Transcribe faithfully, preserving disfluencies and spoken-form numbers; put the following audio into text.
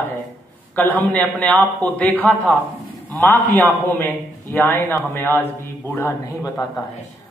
है। कल हमने अपने आप को देखा था माँ की आंखों में, ये आईना हमें आज भी बूढ़ा नहीं बताता है।